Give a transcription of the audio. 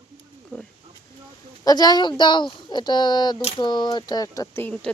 যাই হোক দাও, এটা দুটো, এটা একটা, তিনটে।